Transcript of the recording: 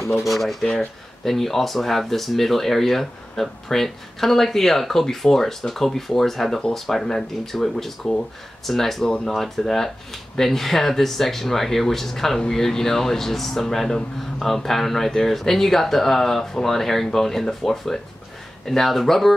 Logo right there. Then you also have this middle area, a print, kind of like the Kobe 4s. The Kobe 4s had the whole Spider-Man theme to it, which is cool. It's a nice little nod to that. Then you have this section right here, which is kind of weird, you know, it's just some random pattern right there. Then you got the full-on herringbone in the forefoot. And now the rubber